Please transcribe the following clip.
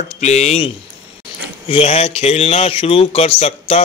Playing. वह खेलना शुरू कर सकता।